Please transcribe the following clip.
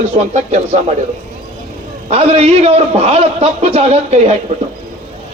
ಕೆಲಸ ಮಾಡಿದ್ರು. ಆದ್ರೆ ಈಗ ಅವ್ರು ಬಹಳ ತಪ್ಪು ಜಾಗ ಕೈ ಹಾಕಿಬಿಟ್ರು.